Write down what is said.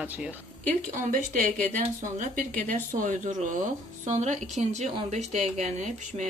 İlk 15 dəqiqədən sonra bir qədər soyuduruq. Sonra ikinci 15 dəqiqəni pişməyə.